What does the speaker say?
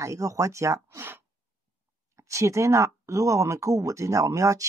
一个活结。起针呢，如果我们钩5针的，我们要起。